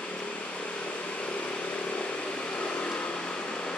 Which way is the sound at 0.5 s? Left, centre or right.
Left.